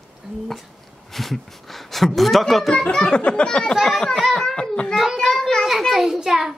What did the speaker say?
豚かってこと。じゃん。